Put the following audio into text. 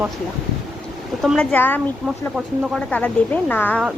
মশলা। তো তোমরা যা মিট মশলা পছন্দ করো তারা দেবে, না।